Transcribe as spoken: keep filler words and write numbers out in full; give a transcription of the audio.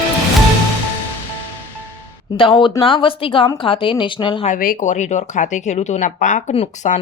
દાહોદના વસ્તી ગામ ખાતે national highway corridor ખાતે ખેડૂતોના પાક નુકસાન.